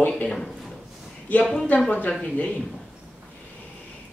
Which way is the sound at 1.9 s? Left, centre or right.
Left.